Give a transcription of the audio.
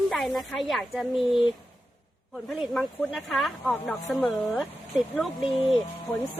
ใดนะคะอยากจะมี ผลผลิตมังคุดนะคะ ออกดอกเสมอ ติดลูกดี ผล